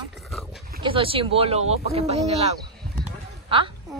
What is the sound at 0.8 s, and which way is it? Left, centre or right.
Speech, centre.